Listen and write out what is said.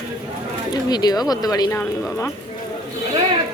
Video করতে পারি না আমি বাবা।